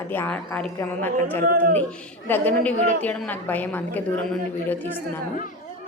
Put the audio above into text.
అది ఆ కార్యక్రమం అక్కడ జరుగుతుంది. దగ్గర నుండి వీడియో తీయడం నాకు భయం, అందుకే దూరం నుండి వీడియో తీస్తున్నాను.